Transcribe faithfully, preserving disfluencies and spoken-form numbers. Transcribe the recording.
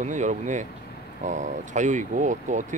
여러분의 어, 자유이고 또 어떻게.